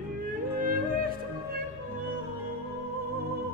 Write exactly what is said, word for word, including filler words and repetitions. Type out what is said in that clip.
(no speech)